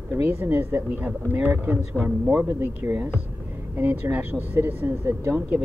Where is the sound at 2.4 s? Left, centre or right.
Right.